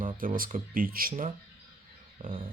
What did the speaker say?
Телескопічна.